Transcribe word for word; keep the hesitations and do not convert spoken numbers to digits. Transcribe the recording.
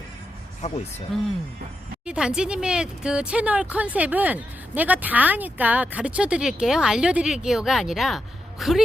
하고 있어요. 음. 이 단지님의 그 채널 컨셉은 내가 다 하니까 가르쳐 드릴게요, 알려드릴게요가 아니라 우리.